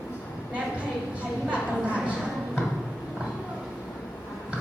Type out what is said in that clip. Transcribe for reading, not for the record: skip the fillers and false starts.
และภัยพิบัติต่างๆค่ะ